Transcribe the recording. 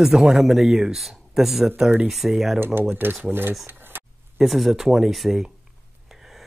This is the one I'm going to use. This is a 30C. I don't know what this one is. This is a 20C.